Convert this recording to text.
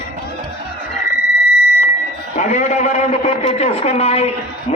17వ round పూర్తి చేసుకున్నాయి.